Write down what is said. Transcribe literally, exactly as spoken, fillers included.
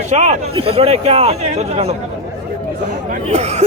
চোদ্দ টাকা, চোদ্দ টাকা।